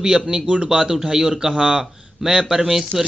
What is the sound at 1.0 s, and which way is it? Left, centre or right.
Speech, centre.